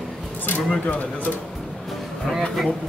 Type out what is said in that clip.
是물물 교환 연습.